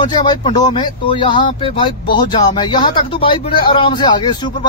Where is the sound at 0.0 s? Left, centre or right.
Centre.